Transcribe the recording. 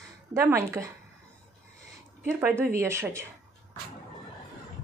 Да, Манька? Теперь пойду вешать.